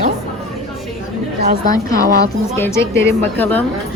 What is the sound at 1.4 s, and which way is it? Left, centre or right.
Speech, right.